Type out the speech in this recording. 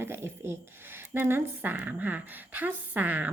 กับ fx ดังนั้น 3 ค่ะ ถ้า